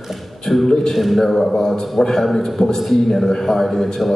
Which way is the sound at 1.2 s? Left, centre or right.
Centre.